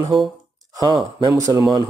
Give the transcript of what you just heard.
हो? हाँ, मैं मुसलमान।